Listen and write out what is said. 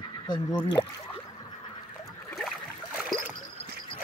Ben yoruyorum.